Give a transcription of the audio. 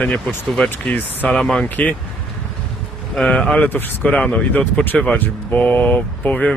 Pocztóweczki z Salamanki, ale to wszystko rano. Idę odpoczywać, bo powiem